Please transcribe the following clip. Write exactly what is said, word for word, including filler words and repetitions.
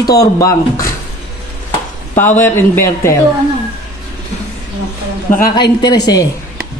Bank. Power inverter. Ito ano? Nakaka-interest eh.